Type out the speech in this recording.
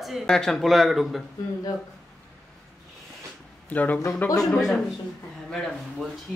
Action, পোলায় আগে ঢুকবে। ঢোক। যাও, ঢোক ঢোক ঢোক ঢোক। হ্যাঁ ম্যাডাম বলছি।